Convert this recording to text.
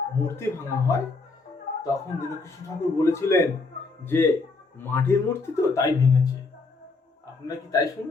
মূর্তি ভাঙা হয়, তখন দীনকৃষ্ণ ঠাকুর বলেছিলেন যে মাটির মূর্তি তো তাই ভেঙেছে। আপনারা কি তাই শুনলেন?